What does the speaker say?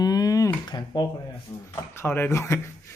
แข็งโป๊กเลยอะเข้าได้ด้วย